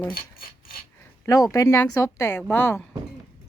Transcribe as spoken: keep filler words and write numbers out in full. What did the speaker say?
โลเป็นหยังศพแตกบ่?